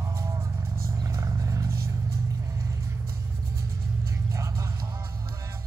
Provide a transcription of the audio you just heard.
Are sweeter than sugar cane. You got my heart wrapped.